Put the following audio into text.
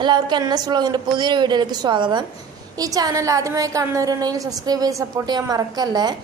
എല്ലാവർക്കും NS വ്ളോഗിന്റെ പുതിയൊരു വീഡിയോയിലേക്ക് സ്വാഗതം. ഈ ചാനൽ ആദ്യമായി കാണുന്നവരുണ്ടെങ്കിൽ സബ്സ്ക്രൈബ് ചെയ്ത് സപ്പോർട്ട് ചെയ്യാൻ മറക്കല്ലേ.